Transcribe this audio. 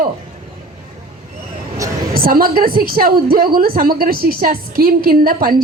సమగ్ర శిక్ష ఉద్యోగులు సమగ్ర శిక్ష స్కీమ్ కింద.